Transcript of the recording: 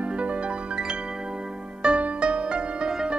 (no speech)